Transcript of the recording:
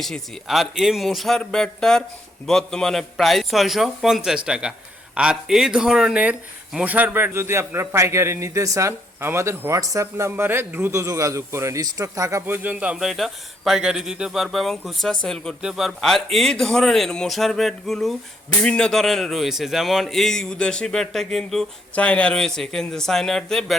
এসেছি। আর এই মশার ব্যাটটার বর্তমানে প্রায় 650 টাকা। আর এই ধরনের মশার ব্যাট যদি আপনারা পাইকারি নিতে চান, আমাদের হোয়াটসঅ্যাপ নাম্বারে দ্রুত যোগাযোগ করেন। স্টক থাকা পর্যন্ত আমরা এটা পাইকারি দিতে পারবো এবং খুচরা সেল করতে পারবো। আর এই ধরনের মশার ব্যাটগুলো বিভিন্ন ধরনের রয়েছে, যেমন এই উদাসী ব্যাটটা কিন্তু চায়না রয়েছে, কিন্তু চায়নাতে।